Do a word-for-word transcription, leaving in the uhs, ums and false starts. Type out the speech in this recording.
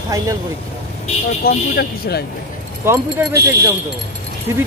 Final পরীক্ষা। আর computer কিসে লাগবে? Computer base exam তো। সিবিটি।